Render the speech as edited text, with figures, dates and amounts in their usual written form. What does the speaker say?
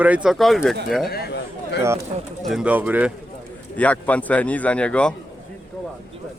I cokolwiek, nie? Tak. Dzień dobry. Jak pan ceni za niego?